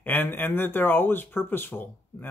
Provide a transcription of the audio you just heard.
And that they're always purposeful.